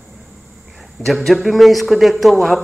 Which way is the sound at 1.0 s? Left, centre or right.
Centre.